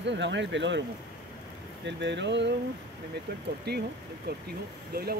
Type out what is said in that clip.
Estamos en el velódromo. Del velódromo me meto al cortijo, del cortijo doy la